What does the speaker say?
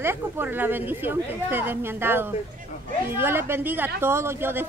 Agradezco por la bendición que ustedes me han dado. Y Dios les bendiga a todos. Yo.